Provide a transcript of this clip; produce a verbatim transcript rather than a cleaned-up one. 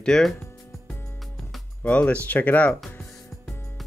There. Well, let's check it out.